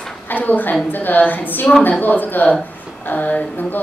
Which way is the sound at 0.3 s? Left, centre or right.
Left.